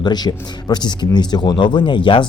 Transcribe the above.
До речі, про всі скіни з цього оновлення я.